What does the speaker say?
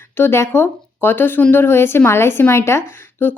তো দেখো কত সুন্দর হয়েছে মালাই সিমাইটা। তো।